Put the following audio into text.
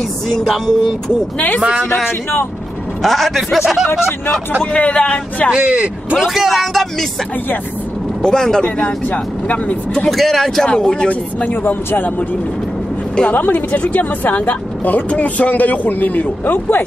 Zinga muntu. Naye si kino kino. Ah, Si kino kino tumukeera nkya. Tumukeera nga misa. Yes. Oba nga lubimbi. Nga misa. Tumukeera nkya mu bunyonyi. Simanyi oba mukyala mulimi. Bw'aba mulimi tetujja musanga. Aho tumusangayo ku nnimiro. Ogwe.